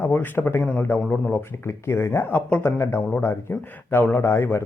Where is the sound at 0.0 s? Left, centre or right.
Left.